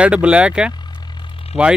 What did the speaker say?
Red black है, white.